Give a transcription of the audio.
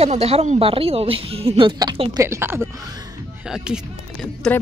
Nos dejaron barrido, nos dejaron pelado. Aquí tres.